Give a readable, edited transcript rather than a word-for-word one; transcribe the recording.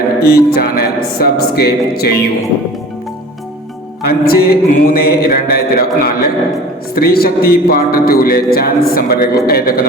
ഈ channel subscribe ചെയ്യൂ. 5/3/2024 സ്ത്രീശക്തി part 2-ലെ chance നമ്പറുകൾ ഏതൊക്കെ?